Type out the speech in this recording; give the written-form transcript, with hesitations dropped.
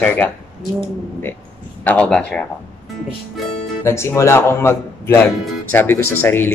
Ka? Hindi. Ako, basher ako. Hindi. Nagsimula akong mag-vlog, sabi ko sa sarili